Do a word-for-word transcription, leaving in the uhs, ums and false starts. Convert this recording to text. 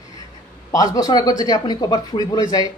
পাঁচ বছৰ আগত যেতিয়া আপুনি ক'ৰবাত ফুৰিবলৈ যায়।